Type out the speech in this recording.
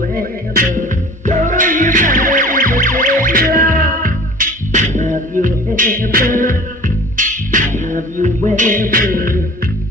Ever? Girl, you better is a dreadlock. Have you ever? Have you ever?